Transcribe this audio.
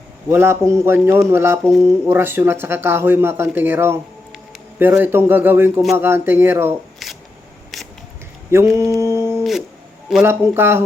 Wala pong kwan yun, wala pong orasyon at saka kahoy, mga kantingero. Pero itong gagawin ko, mga kantingero, yung wala pong kahoy.